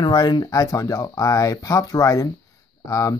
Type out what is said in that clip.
Raiden Attondel. I popped Raiden.